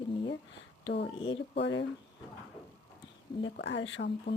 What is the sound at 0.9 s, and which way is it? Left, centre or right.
Speech, left.